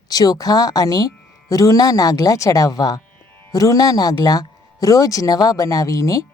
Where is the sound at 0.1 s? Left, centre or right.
Left.